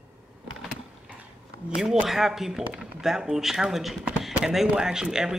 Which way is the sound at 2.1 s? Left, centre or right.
Centre.